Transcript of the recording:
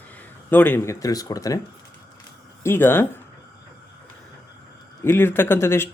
ನೋಡಿ, ನಿಮಗೆ ತಿಳಿಸ್ಕೊಡ್ತೇನೆ. ಈಗ ಇಲ್ಲಿರ್ತಕ್ಕಂಥದ್ದು ಎಷ್ಟು?